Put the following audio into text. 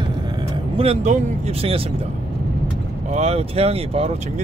문현동 입성했습니다. 아유, 태양이 바로 정면.